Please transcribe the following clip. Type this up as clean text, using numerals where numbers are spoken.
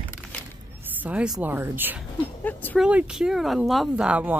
Size large. It's really cute. I love that one.